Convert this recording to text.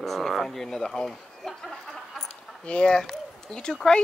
You just need to find you another home. Yeah. You too crazy.